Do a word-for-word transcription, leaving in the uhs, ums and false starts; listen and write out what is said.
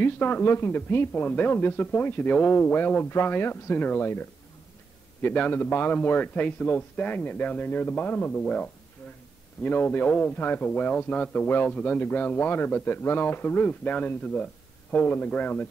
You start looking to people and they'll disappoint you. The old well will dry up sooner or later. Get down to the bottom where it tastes a little stagnant down there near the bottom of the well. Right. You know, the old type of wells, not the wells with underground water, but that run off the roof down into the hole in the ground that